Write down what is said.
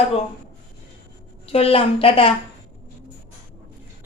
থাকো, চললাম, টাটা।